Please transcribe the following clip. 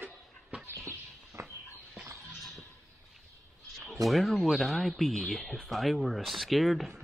Where would I be if I were a scared